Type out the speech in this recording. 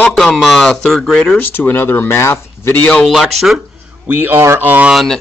Welcome, third graders, to another math video lecture. We are on